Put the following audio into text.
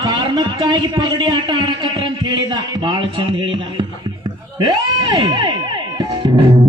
ಕಾರಣಕ್ಕಾಗಿ ಪಗಡಿ ಆಟ ಆಡಕತ್ರ ಅಂತ ಹೇಳಿದ. ಬಹಳ ಚಂದ ಹೇಳಿದ. ಏಯ್!